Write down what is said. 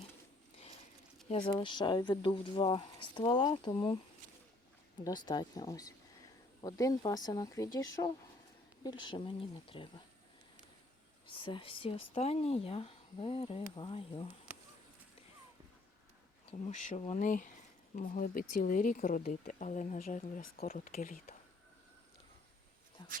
Я залишаю, веду в два ствола, тому достатньо ось. Один пасинок відійшов, більше мені не треба. Все, всі останні я вириваю, тому що вони могли б і цілий рік родити, але, на жаль, зараз коротке літо. Так.